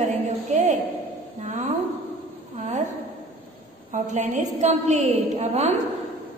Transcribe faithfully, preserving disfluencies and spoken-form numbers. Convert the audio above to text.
करेंगे। Okay, now our outline is complete. अब हम।